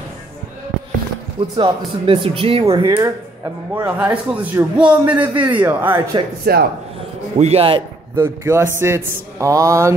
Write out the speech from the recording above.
What's up? This is Mr. G. We're here at Memorial High School. This is your 1 minute video. All right, check this out. We got the gussets on.